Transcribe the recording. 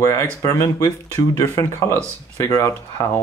Where I experiment with two different colors, figure out how